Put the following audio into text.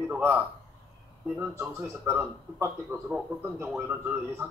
띠는 정성의 색깔은 뜻밖의 것으로 어떤 경우에는 전혀 예상.